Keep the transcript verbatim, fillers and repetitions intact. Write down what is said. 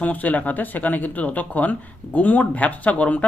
সমস্ত এলাকাতে, সেখানে কিন্তু ততক্ষণ গুমোট ভ্যাপসা গরমটা।